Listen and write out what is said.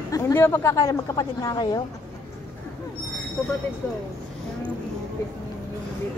Hindi ba pagkakailan magkapatid nga kayo? Kapatid ko, yung dito.